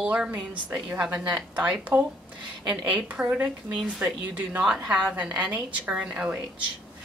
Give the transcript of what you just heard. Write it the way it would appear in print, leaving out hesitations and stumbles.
Polar means that you have a net dipole, and aprotic means that you do not have an NH or an OH.